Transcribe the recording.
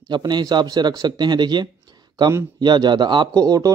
अपने हिसाब से रख सकते हैं। देखिए कम या ज़्यादा, आपको ऑटो।